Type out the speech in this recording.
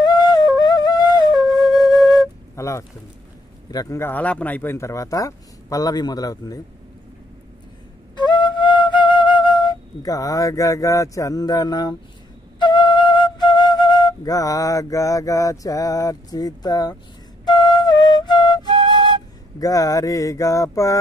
అలా వస్తుంది. ఈ రకంగా ఆలాపన అయిపోయిన తర్వాత పల్లవి మొదలవుతుంది. గా గ గ చందన గా గ గ చర్చిత గారి గ ప.